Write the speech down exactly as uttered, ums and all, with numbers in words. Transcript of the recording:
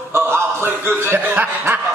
Uh, I play good Django.